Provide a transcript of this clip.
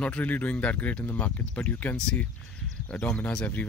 Not really doing that great in the markets, but you can see Dominas everywhere.